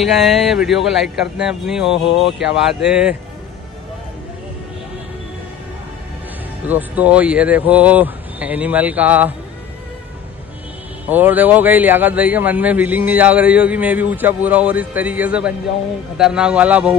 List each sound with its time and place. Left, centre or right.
0.0 s a man's voice: centre
6.7 s a man's voice: centre
11.1 s a man's voice: centre